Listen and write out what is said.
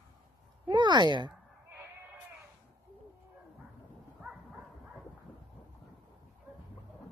Майя.